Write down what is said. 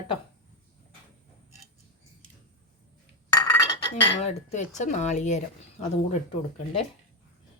കേട്ടോ. നമ്മളെടുത്ത് വെച്ച നാളികേരം അതും കൂടെ ഇട്ട് കൊടുക്കണ്ടേ.